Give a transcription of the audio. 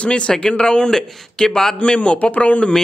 में second round के बाद में mop up round में।